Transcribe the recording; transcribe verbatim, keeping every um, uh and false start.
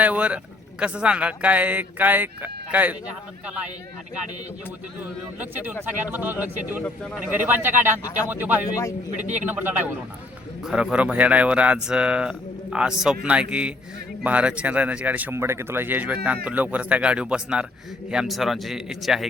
Driver कसं सांगा, काय काय काय? त्याच्या हातात कला आहे आणि गाडी व्यवस्थित लक्ष देऊन, सगळ्यात महत्वाचं लक्ष देऊन आणि गरिबांच्या गाड्या आणतो, त्यामुळे तो भावी पिढीत एक नंबरचा ड्रायव्हर होणार. खरोखर भैया ड्रायव्हर, आज आज स्वप्न आहे की भारत छान राहण्याची गाडी शंभर टक्के तुला यश भेटणार आणि तू लवकरच त्या गाडीवर बसणार, ही आमच्या सर्वांची इच्छा आहे.